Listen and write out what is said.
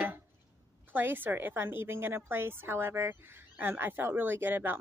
Place or if I'm even going to place. However, I felt really good about